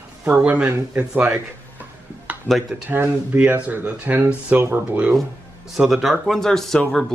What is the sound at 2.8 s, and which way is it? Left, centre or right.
Speech, right.